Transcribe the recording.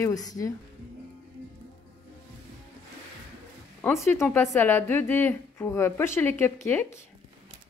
Aussi. Ensuite, on passe à la 2D pour pocher les cupcakes.